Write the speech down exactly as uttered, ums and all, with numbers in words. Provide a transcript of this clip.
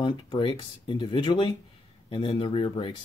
Front brakes individually and then the rear brakes.